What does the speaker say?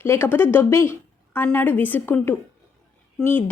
లేకపోతే దొబ్బేయ్ అన్నాడు విసుక్కుంటూ. నీ.